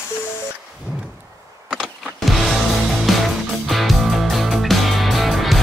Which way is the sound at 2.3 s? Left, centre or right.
Centre.